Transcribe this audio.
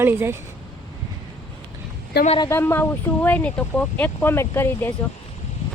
જાય. તમારા ગામમાં આવું શું હોય ને તો કોક એક કોમેન્ટ કરી દેજો.